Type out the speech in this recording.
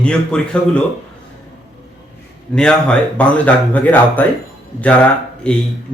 নিয়োগ পরীক্ষাগুলো নেওয়া হয় বাংলাদেশ ডাক বিভাগের আওতায়। যারা এই